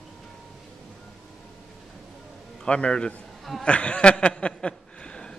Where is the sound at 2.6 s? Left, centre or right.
Left.